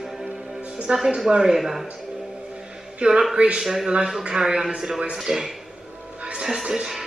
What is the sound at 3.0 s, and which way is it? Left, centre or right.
Speech, right.